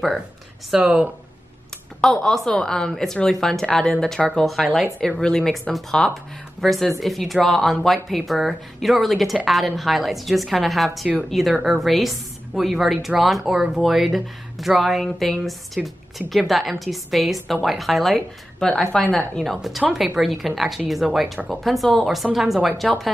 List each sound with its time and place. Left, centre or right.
0.7 s speech: centre
2.2 s a woman's voice: centre
5.0 s a woman's voice: centre